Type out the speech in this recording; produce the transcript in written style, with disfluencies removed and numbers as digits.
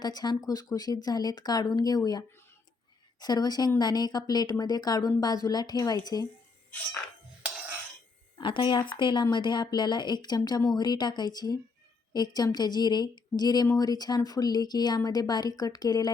आता छान खुसखुशीत झालेत, काढून घेऊया. सर्व शेंगदाणे एका प्लेटमध्ये काढून बाजूला ठेवायचे. आता याच तेलामध्ये आपल्याला 1 चमचा मोहरी टाकायची, 1 चमचा जिरे. जिरे मोहरी छान फुलली की यामध्ये बारीक कट केलेला.